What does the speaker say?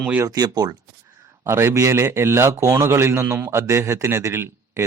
ഉയർത്തിയപ്പോൾ അറേബ്യയിലെ എല്ലാ കോണുകളിൽ നിന്നും അദ്ദേഹത്തിനെതിരിൽ.